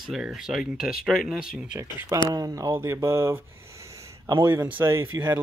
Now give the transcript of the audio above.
There, so you can test straightness, you can check your spine, all the above. I'm gonna even say if you had a